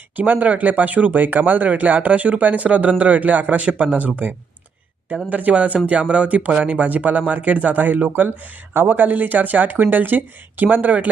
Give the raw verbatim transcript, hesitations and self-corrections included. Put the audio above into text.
किमान दर भेटले पाचशे रुपये, कमाल दर भेटले अठराशे रुपये आणि सर्वात दर भेटले अकराशे पन्नास रुपये. त्यानंतरची बाजार समिती अमरावती फळ आणि भाजीपाला मार्केट जात आहे लोकल. आवक आलेली चारशे आठ क्विंटलची, किमान दर भेटले.